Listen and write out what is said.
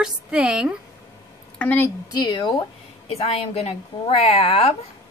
First thing I'm going to do is I am going to grab